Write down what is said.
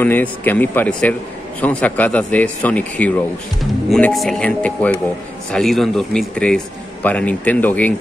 Que a mi parecer son sacadas de Sonic Heroes, un excelente juego salido en 2003 para Nintendo.